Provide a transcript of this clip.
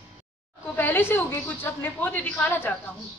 आपको पहले से उगे कुछ अपने पौधे दिखाना चाहता हूँ।